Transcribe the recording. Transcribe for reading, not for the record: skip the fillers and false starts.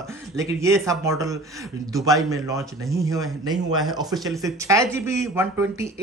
लेकिन ये सब मॉडल दुबई में लॉन्च नहीं हुआ है ऑफिशियली। सिर्फ 6 GB 128।